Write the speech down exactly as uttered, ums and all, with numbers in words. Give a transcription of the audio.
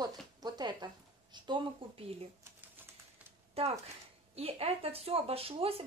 Вот, вот это, что мы купили. Так, и это все обошлось.